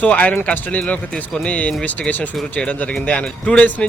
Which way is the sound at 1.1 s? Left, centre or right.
Centre.